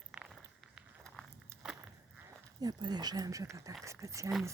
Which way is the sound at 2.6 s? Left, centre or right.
Centre.